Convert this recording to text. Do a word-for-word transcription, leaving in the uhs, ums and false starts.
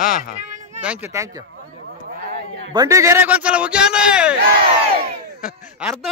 ಹಾ ಹಾ thank you thank you. ಬಂಡಿಗೆರೆಗೆ ಒಂದ್ಸಲ ಹೋಗ್ಯಾನೆ ಅರ್ಧ.